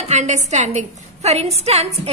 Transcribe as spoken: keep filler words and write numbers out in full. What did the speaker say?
Understanding. For instance,